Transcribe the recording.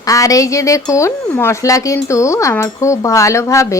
আর এই যে দেখুন, মশলা কিন্তু আমার খুব ভালোভাবে।